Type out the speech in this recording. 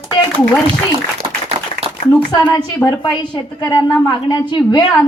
प्रत्येक वर्षी नुकसानाची भरपाई शेतकऱ्यांना मागण्याची वेळ.